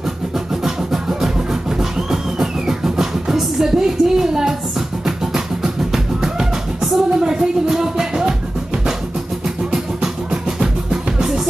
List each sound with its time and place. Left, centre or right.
0.7 s music: centre
10.3 s music: right